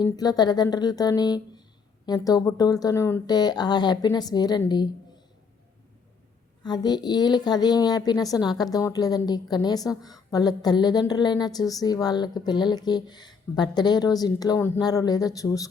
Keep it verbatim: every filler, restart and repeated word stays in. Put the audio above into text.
ఇంట్లో తల్లిదండ్రులతోని తోబుట్టువులతోని ఉంటే ఆ హ్యాపీనెస్ వేరండి. అది వీళ్ళకి అదేం హ్యాపీనెస్ నాకు అర్థం అవ్వట్లేదండి. కనీసం వాళ్ళ తల్లిదండ్రులైనా చూసి వాళ్ళకి పిల్లలకి బర్త్డే రోజు ఇంట్లో ఉంటున్నారో లేదో చూసు.